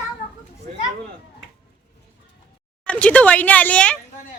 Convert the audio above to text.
आमची तर वहिनी आली आहे.